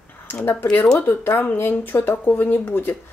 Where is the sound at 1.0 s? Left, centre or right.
Left.